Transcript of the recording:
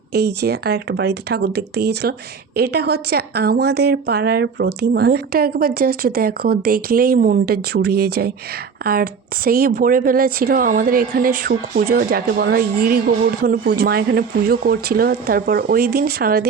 এই যে আর একটা বাড়িতে ঠাকুর দেখতে গিয়েছিলাম। এটা হচ্ছে আমাদের পাড়ার প্রতিমা। মুখটা একবার জাস্ট দেখো, দেখলেই মনটা জুড়িয়ে যায়। আর সেই ভোরবেলা ছিল আমাদের এখানে সুখ পুজো, যাকে বলা হয় গিরি গোবর্ধন পুজো। মা এখানে পুজো করছিল। তারপর ওই দিন সারাদিন।